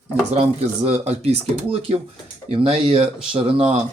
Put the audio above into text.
З рамки з альпійських вуликів, і в неї ширина.